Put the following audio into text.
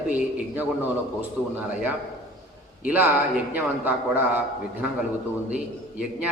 యజ్ఞగుండంలో పోస్తూ ఉన్నారయ్యా. ఇలా యజ్ఞం అంతా కూడా విఘ్నం కలుగుతూ ఉంది. యజ్ఞ.